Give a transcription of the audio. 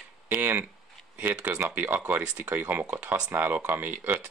Én hétköznapi akvarisztikai homokot használok, ami 5